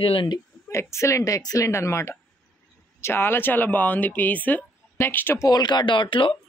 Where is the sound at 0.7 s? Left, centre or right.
Left.